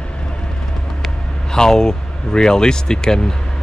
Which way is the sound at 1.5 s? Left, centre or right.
Centre.